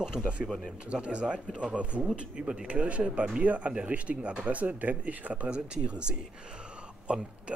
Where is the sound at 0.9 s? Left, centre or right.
Right.